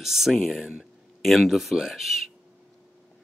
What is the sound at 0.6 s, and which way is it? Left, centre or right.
Speech, centre.